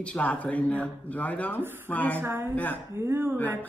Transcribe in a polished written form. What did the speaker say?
Iets later in de dry down. Frisheid, heel lekker.